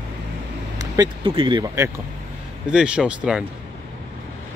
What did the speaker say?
Pet, tukaj greva, eko. Zdaj je šel stran.